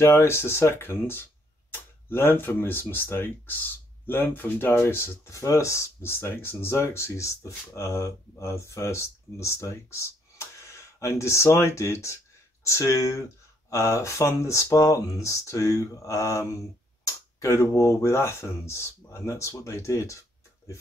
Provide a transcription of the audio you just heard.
Darius II learned from his mistakes, learned from Darius the First's mistakes and Xerxes the First mistakes, and decided to fund the Spartans to go to war with Athens, and that's what they did. They